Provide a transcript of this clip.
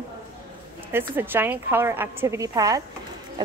This is a giant color activity pad.